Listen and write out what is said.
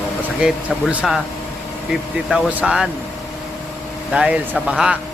Masakit sa bulsa, 50,000 dahil sa baha.